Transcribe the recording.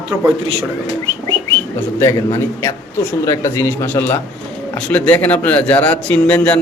মাত্র 3500 টাকা ভাইয়া। দর্শক দেখেন, মানে এত সুন্দর একটা জিনিস মাশাআল্লাহ। আসলে দেখেন আপনারা যারা চিনবেন।